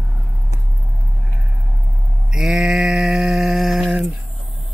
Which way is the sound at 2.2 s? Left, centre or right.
Centre.